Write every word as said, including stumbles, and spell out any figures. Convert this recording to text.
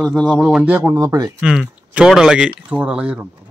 ഇന്നലെ നമ്മൾ വണ്ടിയെ കൊണ്ടുവന്നപ്പോഴേ ചോടിളകി ചോടിളകിയിട്ടുണ്ട്.